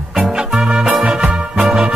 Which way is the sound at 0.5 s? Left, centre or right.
Right.